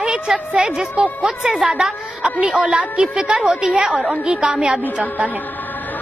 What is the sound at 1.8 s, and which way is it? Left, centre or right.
A woman's voice, right.